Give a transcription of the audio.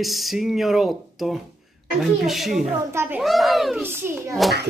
Signorotto, va in piscina. Sono pronta per andare in piscina.